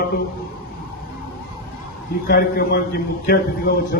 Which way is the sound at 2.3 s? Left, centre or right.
Left.